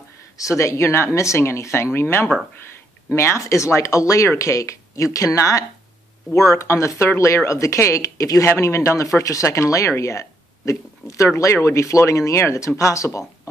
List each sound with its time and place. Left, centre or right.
0.4 s speech: left
3.2 s speech: left